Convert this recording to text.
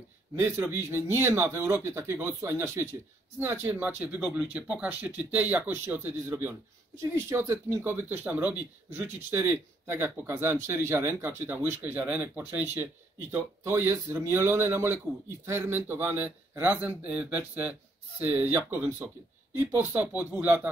My zrobiliśmy, nie ma w Europie takiego octu ani na świecie. Znacie, macie, wygooglujcie, pokażcie, czy tej jakości ocet jest zrobiony. Oczywiście ocet kminkowy ktoś tam robi, wrzuci cztery, tak jak pokazałem, cztery ziarenka, czy tam łyżkę ziarenek, potrzęsie i to jest zmielone na molekuły i fermentowane razem w beczce z jabłkowym sokiem. I powstał po 2 latach.